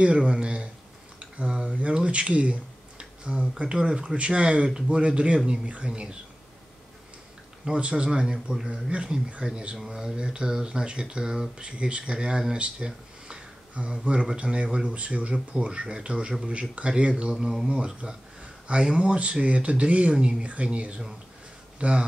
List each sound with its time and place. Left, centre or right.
0.0 s speech: right
7.6 s speech: right
8.6 s speech: right